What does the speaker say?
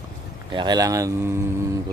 Kaya kailangan ko.